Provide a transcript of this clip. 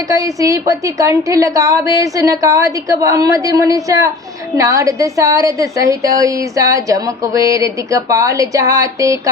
कहि श्रीपति कंठ लगावे, सनकादिक ब्रह्मदि मुनीसा। नारद सारद सहित ईसा, जम कुबेर दिगपाल जहाते।